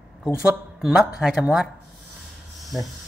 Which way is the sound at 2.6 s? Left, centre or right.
Centre.